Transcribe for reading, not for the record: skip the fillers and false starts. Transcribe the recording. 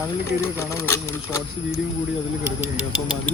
ചാനലിൽ കയറിയാൽ കാണാൻ പറ്റും. ഒരു ഷോർട്സ് വീഡിയോയും കൂടി അതിൽ കിടക്കുന്നുണ്ട്. അപ്പം അതിൽ.